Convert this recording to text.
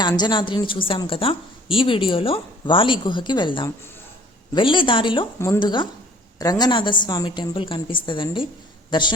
అంజనాద్రిని చూసాం కదా. ఈ వీడియోలో వాలి గుహకి వెళ్దాం. వెళ్ళే దారిలో ముందుగా రంగనాథస్వామి టెంపుల్ కనిపిస్తుందండి. దర్శనం.